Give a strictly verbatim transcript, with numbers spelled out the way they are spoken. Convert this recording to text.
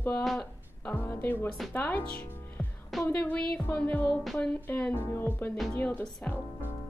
Uh, there was a touch of the wave on the open, and we opened the deal to sell.